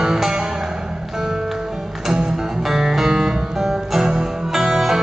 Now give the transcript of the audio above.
(no speech)